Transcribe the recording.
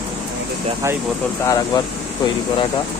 আমি দেখাই বোতলটা আর একবার তৈরি করাটা।